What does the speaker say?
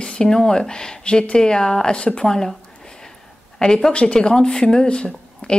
Sinon, j'étais à ce point-là. À l'époque, j'étais grande fumeuse. Et